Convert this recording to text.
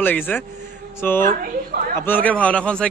লাগিছে। চ' আপোনালোকে ভাওনাখন চাই।